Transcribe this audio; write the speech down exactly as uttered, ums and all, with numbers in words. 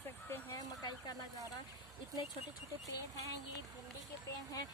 सकते हैं मकई का नज़ारा, इतने छोटे छोटे पेड़ हैं, ये भिंडी के पेड़ हैं।